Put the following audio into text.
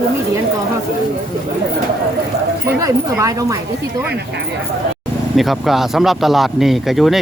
มีเหรียญกองเฮาสิ มึงเคยมือบายดอกใหม่ไปที่ต้น นี่ครับก็สำหรับตลาดนี่ก็อยู่ใน